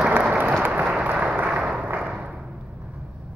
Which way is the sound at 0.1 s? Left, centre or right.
Right.